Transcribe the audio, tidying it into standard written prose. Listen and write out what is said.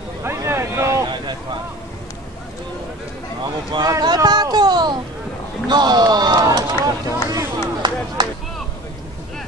Dai dentro! Dai, dai, Pato! Bravo Pato! Dai Pato! No!